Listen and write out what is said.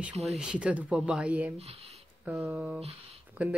Și moleșită după baie. Când